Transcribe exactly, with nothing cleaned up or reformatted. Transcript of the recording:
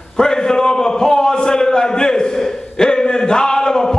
Praise the Lord. But Paul said it like this. Amen. God of a